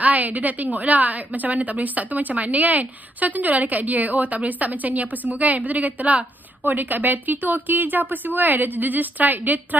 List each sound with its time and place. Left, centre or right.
0.0 s a woman's voice: right